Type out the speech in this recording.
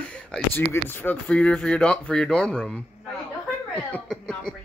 So you could for your dorm room. For your dorm room. Not.